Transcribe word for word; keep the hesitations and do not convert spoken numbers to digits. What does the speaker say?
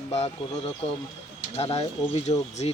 বা কোনো রকম থানায় অভিযোগ।